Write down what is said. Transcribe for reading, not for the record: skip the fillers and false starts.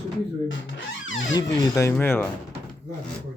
Дідові дай. Дідові дай мила. Ладно, Коля.